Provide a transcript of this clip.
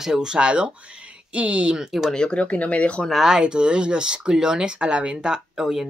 He usado. Y bueno, yo creo que no me dejo nada de todos los clones a la venta hoy en